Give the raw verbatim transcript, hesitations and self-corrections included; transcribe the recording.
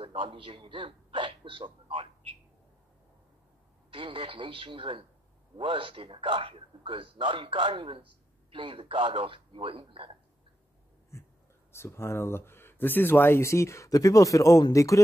The knowledge and you didn't practice on the knowledge, then that makes you even worse than a kafir, because now you can't even play the card of you were ignorant. Subhanallah. This is why, you see, the people of Fir'aun, they couldn't.